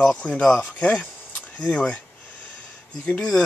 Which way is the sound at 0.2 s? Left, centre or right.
Left.